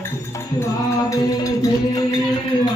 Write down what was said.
વાગે છે.